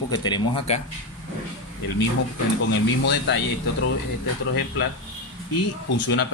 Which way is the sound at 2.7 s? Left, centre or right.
Left.